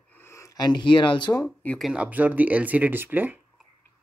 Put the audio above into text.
And here also you can observe the LCD display.